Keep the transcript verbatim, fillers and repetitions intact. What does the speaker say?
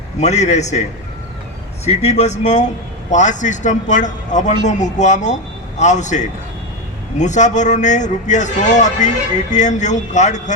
મળી રહેશે. સિટી બસમાં પાસ સિસ્ટમ પણ અમલમાં મૂકવામાં આવશે. મુસાફરોને રૂપિયા સો આપી એટીએમ જેવું કાર્ડ.